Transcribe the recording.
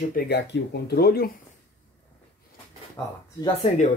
Deixa eu pegar aqui o controle. Ó, já acendeu.